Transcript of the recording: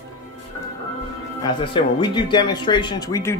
As I said, when we do demonstrations, we do